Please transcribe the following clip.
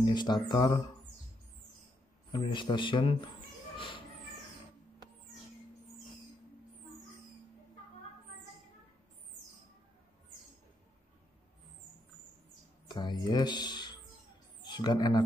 Administrator, administration. Nah, yes, sugan enak.